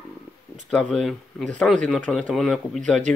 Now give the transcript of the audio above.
sprawy ze Stanów Zjednoczonych, to można kupić za